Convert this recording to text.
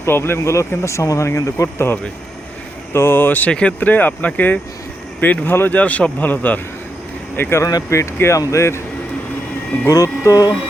প্রবলেমগুলো কিন্তু সমাধান কিন্তু করতে হবে। তো সেক্ষেত্রে আপনাকে পেট ভালো যার সব ভালো তার, এ কারণে পেটকে আমাদের গুরুত্ব।